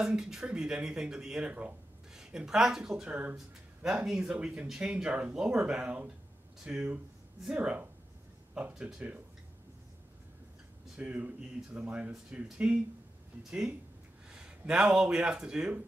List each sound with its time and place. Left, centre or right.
0.0 s speech: centre
2.1 s speech: centre
3.1 s speech: centre
6.6 s speech: centre
7.5 s speech: right
8.6 s speech: centre
11.0 s speech: right